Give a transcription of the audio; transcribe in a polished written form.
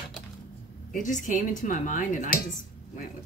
It just came into my mind and I just went with